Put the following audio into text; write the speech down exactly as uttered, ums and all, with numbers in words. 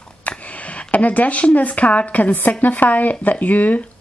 In addition, this card can signify that you